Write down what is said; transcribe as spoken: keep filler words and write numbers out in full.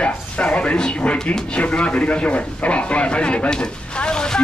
等下我卖你飞机，小刚仔卖你较俗的，好不好？过来，歹势歹势。